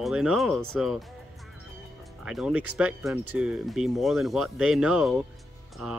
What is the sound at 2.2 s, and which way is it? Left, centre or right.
Speech, centre.